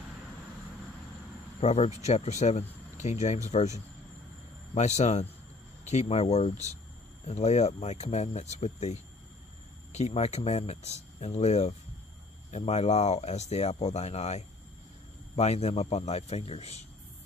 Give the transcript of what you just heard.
Proverbs chapter 7, King James Version. My son, keep my words, and lay up my commandments with thee. Keep my commandments, and live, and my law as the apple of thine eye. Bind them upon thy fingers.